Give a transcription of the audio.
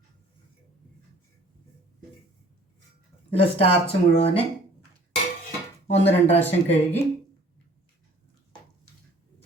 ഇതിലെ സ്റ്റാർച്ച് മുഴുവനെ ഒന്ന് രണ്ട് പ്രാവശ്യം കഴുകി.